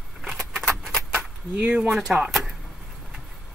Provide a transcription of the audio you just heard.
You want to talk.